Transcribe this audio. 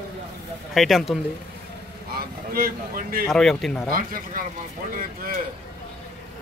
Height ఎంత ఉంది? 61.5.